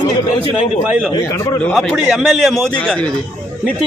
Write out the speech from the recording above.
మీకు తెలుసు 95లో అప్పుడు ఎమ్మెల్యే మోదీ గారు. నితిన్.